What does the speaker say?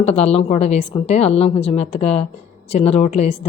అల్లం కూడా వేసుకుంటే అల్లం కొంచెం మెత్తగా చిన్న రోట్లో వేసి.